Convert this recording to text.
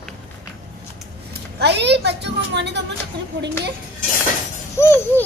भाई बच्चों को माने तो हम चक्री फोड़ेंगे।